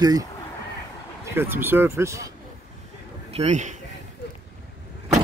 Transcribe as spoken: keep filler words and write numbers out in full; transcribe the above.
See, it's got some surface. Okay.